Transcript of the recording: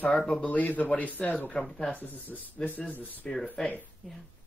Heart, but believes that what he says will come to pass. This is the spirit of faith. Yeah.